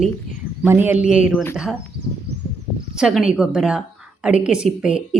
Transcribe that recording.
ಮನೆಯಲ್ಲಿಯೇ ಇರುವಂತಹ ಸಗಣಿ ಗೊಬ್ಬರ, ಅಡಿಕೆ ಸಿಪ್ಪೆ.